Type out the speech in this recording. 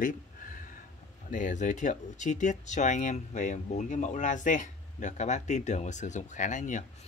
Clip để giới thiệu chi tiết cho anh em về bốn cái mẫu laser được các bác tin tưởng và sử dụng khá là nhiều.